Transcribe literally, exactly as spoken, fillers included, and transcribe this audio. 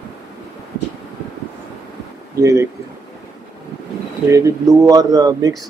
ये देखिए, तो ये भी ब्लू और मिक्स।